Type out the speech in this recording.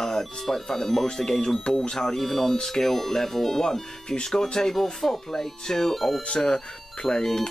Despite the fact that most of the games were balls hard, even on skill level 1. View score table, 4 play 2, Alter playing.